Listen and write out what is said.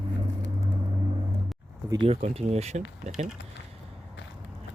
ভিডিওর কন্টিনিউয়েশন দেখেন।